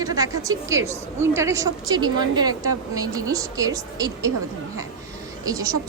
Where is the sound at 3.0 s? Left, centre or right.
Centre.